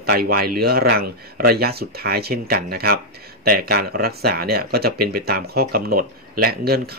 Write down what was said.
ไตวายเรื้อรังระยะสุดท้ายเช่นกันนะครับแต่การรักษาเนี่ยก็จะเป็นไปตามข้อกำหนดและเงื่อนไข